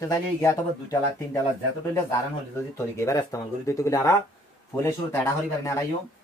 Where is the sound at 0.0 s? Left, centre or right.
Centre.